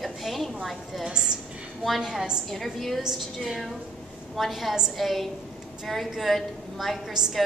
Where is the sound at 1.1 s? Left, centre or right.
Centre.